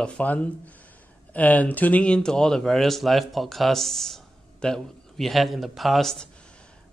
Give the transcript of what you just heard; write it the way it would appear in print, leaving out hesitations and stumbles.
Fun and tuning in to all the various live podcasts that we had in the past.